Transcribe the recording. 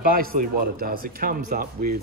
Basically what it does, it comes up with